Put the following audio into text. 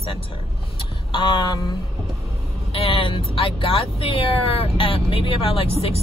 Center. And I got there at maybe about like 6.